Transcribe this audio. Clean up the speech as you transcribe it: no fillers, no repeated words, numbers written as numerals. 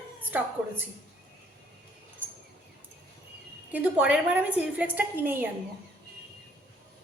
Stock করেছি, কিন্তু পরের বার আমি চিলি ফ্লেক্সটা কিনেই আনবো।